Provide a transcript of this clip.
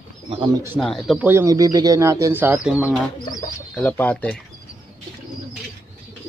Nakamix na. Ito po yung ibibigay natin sa ating mga kalapate.